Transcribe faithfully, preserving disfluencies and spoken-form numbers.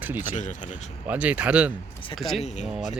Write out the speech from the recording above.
틀리지. 다르죠, 다르죠. 완전히 다른, 그지? 색깔이, 예, 어, 완전히.